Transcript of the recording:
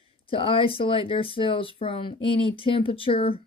to isolate themselves from any temperature.